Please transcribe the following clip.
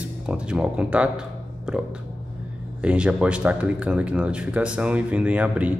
Por conta de mau contato, pronto. A gente já pode estar clicando aqui na notificação e vindo em abrir.